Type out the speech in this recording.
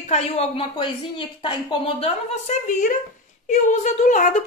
Caiu alguma coisinha que tá incomodando, você vira e usa do lado.